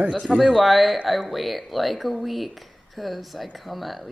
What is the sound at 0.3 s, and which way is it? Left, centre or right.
Speech, centre.